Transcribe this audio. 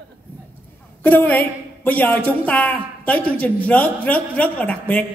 Kính thưa quý vị, bây giờ chúng ta tới chương trình rất rất rất là đặc biệt.